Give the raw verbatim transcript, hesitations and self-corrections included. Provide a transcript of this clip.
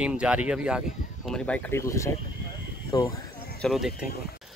Team जा रही है अभी आगे, वो मेरी बाइक खड़ी है दूसरी साइड, तो चलो देखते हैं।